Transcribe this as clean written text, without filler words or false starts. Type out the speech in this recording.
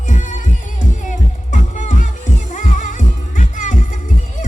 คงบ่มีไผ ฮักอ้ายส่ำนี้